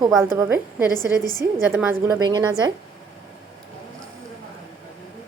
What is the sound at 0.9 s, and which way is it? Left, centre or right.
Speech, centre.